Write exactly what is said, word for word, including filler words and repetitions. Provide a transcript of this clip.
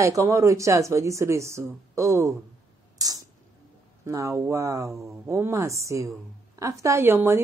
Comot Rochas for dis race o. Oh, na wow, o ma se o. After your money.